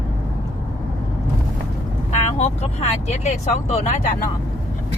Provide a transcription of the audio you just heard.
56กับ57เลขสองตัวเนาะอาจารย์เนาะ